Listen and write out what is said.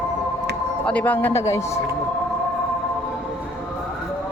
O, di ba ang ganda, guys?